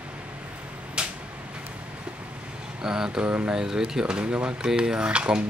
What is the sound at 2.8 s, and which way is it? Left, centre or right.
Speech, centre.